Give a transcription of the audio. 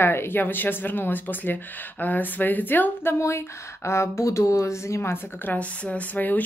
Я вот сейчас вернулась после своих дел домой. Буду заниматься как раз своей